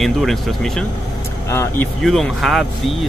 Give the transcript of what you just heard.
Endurance transmission. If you don't have this